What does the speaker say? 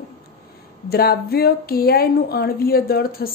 દ્રાવ્ય કેઆઈનું આણ્વીય દળ થશે.